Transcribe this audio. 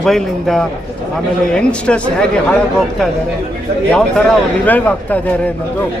ಮೊಬೈಲಿಂದ ಆಮೇಲೆ ಯಂಗ್ಸ್ಟರ್ಸ್ ಹೇಗೆ ಹಾಳಾಗಿ ಹೋಗ್ತಾ ಇದ್ದಾರೆ, ಯಾವ ಥರ ರಿವೈವ್ ಆಗ್ತಾ ಇದ್ದಾರೆ ಅನ್ನೋದು.